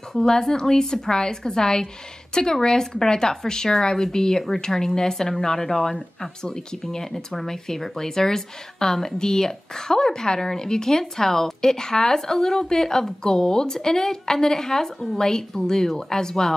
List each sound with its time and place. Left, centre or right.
0.2 s speech: centre